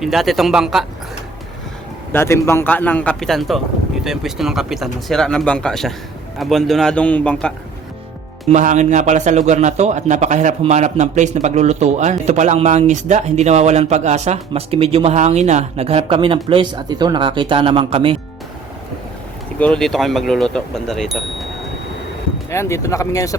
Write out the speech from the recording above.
Yung dati itong bangka. Dating bangka ng kapitan to. Dito yung pwesto ng kapitan. Nasira ng bangka siya. Abandonadong bangka. Mahangin nga pala sa lugar na to at napakahirap humanap ng place na paglulutuan. Ito pala ang mangingisda, hindi nawawalan pag-asa. Maski medyo mahangin na, naghanap kami ng place at ito nakakita naman kami. Siguro dito kami magluluto, banda rito. Ayan, dito na kami ngayon sa